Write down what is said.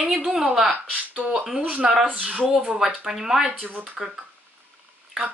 Я не думала, что нужно разжевывать, понимаете, вот как